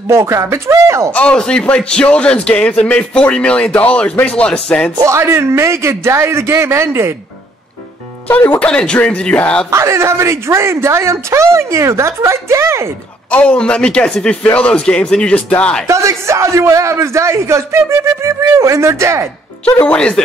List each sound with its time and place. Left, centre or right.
0.1 s speech: right
1.1 s speech: centre
5.0 s a man's voice: right
8.3 s speech: left
9.7 s speech: right
13.3 s speech: centre
15.9 s speech: right
19.6 s speech: centre